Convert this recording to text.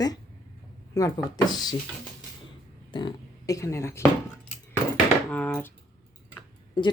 গল্প করতে এসেছি। তা এখানে রাখি। আর।